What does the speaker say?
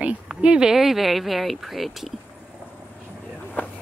You're very, very, very pretty. Yeah.